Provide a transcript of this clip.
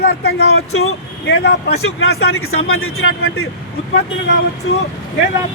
పదార్థం కావచ్చు, లేదా పశుగ్రాసానికి సంబంధించినటువంటి ఉత్పత్తులు కావచ్చు, లేదా.